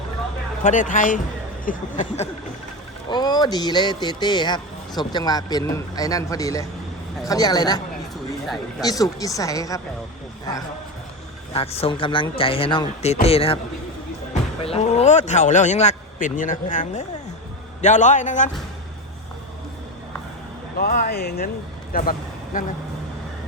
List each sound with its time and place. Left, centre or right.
0.6 s speech: left
3.1 s speech: centre
8.8 s speech: centre
11.5 s speech: left
14.6 s speech: left
20.7 s speech: left